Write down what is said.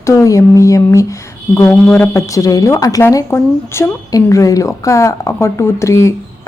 ఎంతో ఎమ్మి ఎమ్మి గోంగూర పచ్చిరొయ్యలు, అట్లానే కొంచెం ఎండు రొయ్యలు ఒక 2-3.